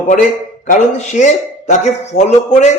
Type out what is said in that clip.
করে, কারণ সে তাকে ফলো করে।